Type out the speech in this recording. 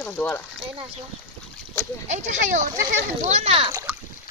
这么多了。哎，那什么？哎，这还有很多呢。